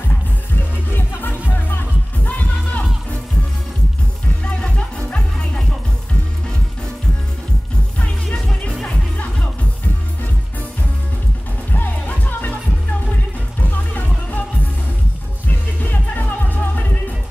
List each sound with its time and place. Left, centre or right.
0.9 s music: left
4.6 s music: centre
8.8 s music: centre
11.7 s music: left
13.6 s music: left
15.4 s music: left